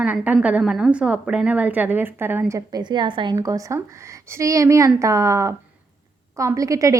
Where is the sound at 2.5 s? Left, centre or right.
Right.